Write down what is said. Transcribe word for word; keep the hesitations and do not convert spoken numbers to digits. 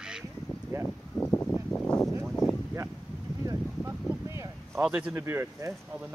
Ja. Ja. Mag nog meer? Altijd in de buurt, hè? Altijd.